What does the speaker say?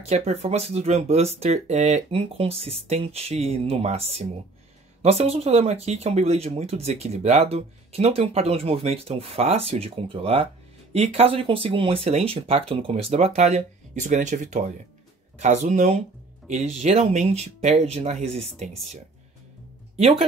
Que a performance do Dranbuster é inconsistente no máximo. Nós temos um problema aqui que é um Beyblade muito desequilibrado, que não tem um padrão de movimento tão fácil de controlar, e caso ele consiga um excelente impacto no começo da batalha, isso garante a vitória. Caso não, ele geralmente perde na resistência. E eu quero